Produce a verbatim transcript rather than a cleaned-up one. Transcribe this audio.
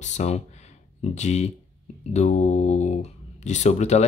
Opção de, do, de sobre o telefone.